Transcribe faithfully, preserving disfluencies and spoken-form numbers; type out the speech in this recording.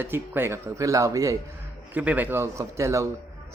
ที่ไปกับเพื่อนเราไม่ใช่คือไปไปกับขอบใจเรา.